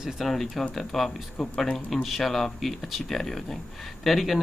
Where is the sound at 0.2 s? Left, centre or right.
Centre.